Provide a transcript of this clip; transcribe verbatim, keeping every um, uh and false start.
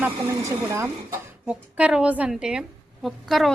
అప్పటి నుంచి కూడా ఒక్క రోజు అంటే ఒక్క రోజు.